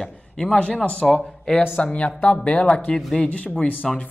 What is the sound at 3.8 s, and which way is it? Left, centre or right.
Speech, centre.